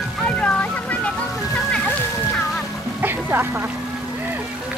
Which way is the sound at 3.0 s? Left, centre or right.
Right.